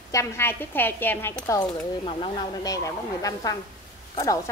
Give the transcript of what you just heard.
120 tiếp theo cho em hai cái tô màu nâu nâu đen đen đẹp đó, 15 phân, có độ.